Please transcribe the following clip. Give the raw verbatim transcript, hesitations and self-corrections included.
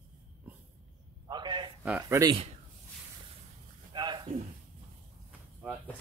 Okay. Alright, ready? Uh, Alright, let's